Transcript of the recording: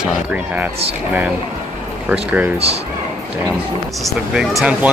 Green hats, man. First graders. Damn. This is the big temple.